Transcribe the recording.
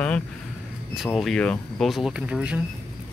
It's all the Bozala conversion.